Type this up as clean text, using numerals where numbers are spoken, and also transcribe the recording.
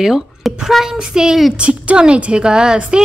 프라임 세일 직전에 제가